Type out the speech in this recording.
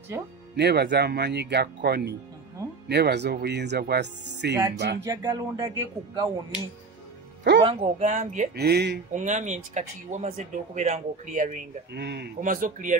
Neebaza amaanyi ga Koni. Neebaza obuyinza bwa Simba. Kati njagala ondage ku gawuni, kubanga ogambye, oŋŋambye nti kati wamaze dda okubeera ng'oclearinga. Omaze.